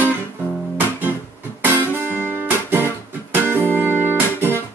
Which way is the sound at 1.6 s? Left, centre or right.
Right.